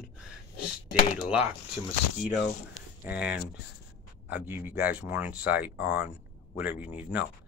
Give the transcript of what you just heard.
Stay locked to Moskito, and I'll give you guys more insight on whatever you need to know.